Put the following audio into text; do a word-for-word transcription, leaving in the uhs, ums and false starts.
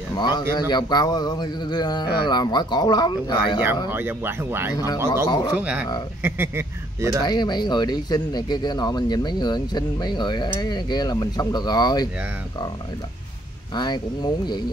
Mỏi dòng cao là mỏi cổ lắm. Đúng rồi, dòng hồi dòng hoài hoài mà mỏi cổ gục xuống à. Vậy mình thấy mấy người đi xin này kia kia nọ, mình nhìn mấy người ăn xin mấy người ấy kia là mình sống được rồi. Dạ. Còn nói là ai cũng muốn vậy.